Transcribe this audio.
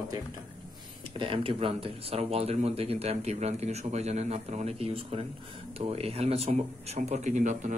একটা এটা এমটি ব্র্যান্ডের, সারা ওয়ার্ল্ডের মধ্যে কিন্তু এমটি ব্র্যান্ড কিন্তু সবাই জানেন, আপনারা অনেকে ইউজ করেন। তো এই হেলমেট সম্পর্কে কিন্তু আপনারা।